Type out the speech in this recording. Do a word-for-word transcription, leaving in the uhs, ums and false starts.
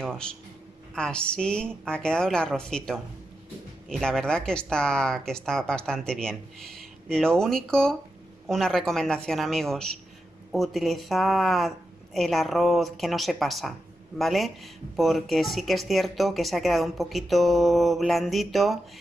Así ha quedado el arrocito y la verdad que está, que está bastante bien. Lo único, una recomendación, amigos, utilizad el arroz que no se pasa, ¿vale? Porque sí que es cierto que se ha quedado un poquito blandito.